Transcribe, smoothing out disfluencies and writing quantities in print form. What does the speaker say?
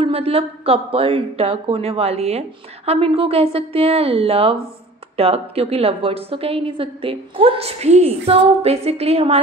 मतलब couple duck होने वाली है। हम इनको कह सकते हैं लव डक, क्योंकि लव बर्ड्स तो कह ही नहीं सकते कुछ भी। सो बेसिकली हमारा।